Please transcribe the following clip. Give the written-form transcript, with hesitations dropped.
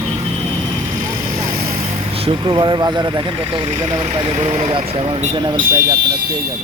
শুক্রবারের বাজারে দেখেন কত রিজনেবল প্রাইসে গরুগুলো যাচ্ছে এবং রিজনেবল প্রাইসে আপনারা পেয়ে যাবেন।